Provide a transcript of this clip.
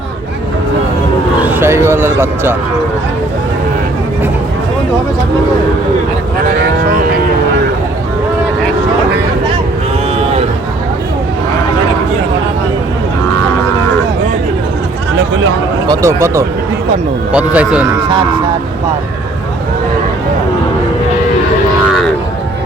শাহিওয়ালার বাচ্চা। কত কত 53। কত চাইছে উনি? 60 60 পার।